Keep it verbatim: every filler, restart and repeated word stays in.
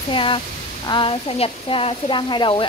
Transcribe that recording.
Xe à, xe Nhật, xe sedan hai đầu ấy.